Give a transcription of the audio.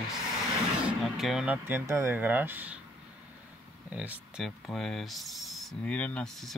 Aquí hay una tienda de garage. Pues miren, así se